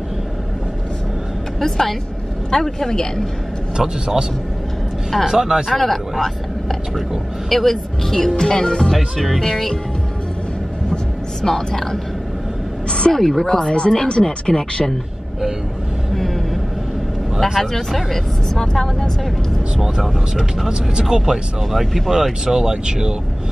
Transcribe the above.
It was fun. I would come again. I told you it's awesome. It's not nice. I don't know about awesome, but it's pretty cool. It was cute and hey Siri. Very small town. Siri requires an internet connection. Oh. Well, that has no service. Small town with no service. Small town, no service. No, it's a cool place though. Like people are like so like chill.